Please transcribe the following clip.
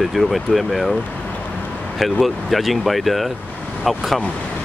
The 0.2 ml had worked judging by the outcome.